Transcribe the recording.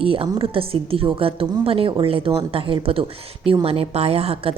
ಈ ಅಮೃತ ಸಿದ್ಧಿ ಯೋಗ ತುಂಬಾ ಒಳ್ಳೆಯದು ಅಂತ ಹೇಳ್ಬೋದು. ನೀವು ಮನೆ ಪಾಯ ಹಾಕೋದು.